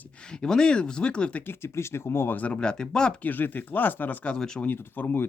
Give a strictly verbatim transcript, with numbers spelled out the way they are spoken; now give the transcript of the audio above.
І вони звикли в таких тепличних умовах заробляти бабки, жити класно, розказувати, що вони тут формують.